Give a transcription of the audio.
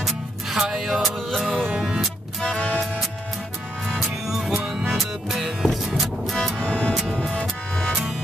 High or low, you've won the bet.